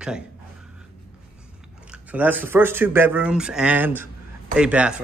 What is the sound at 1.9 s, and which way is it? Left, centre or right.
A man's voice, centre.